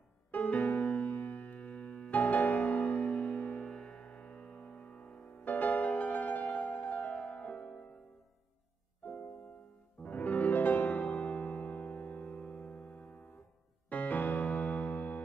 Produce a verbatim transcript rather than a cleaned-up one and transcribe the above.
(no speech)